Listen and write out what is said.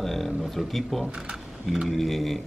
Nuestro equipo y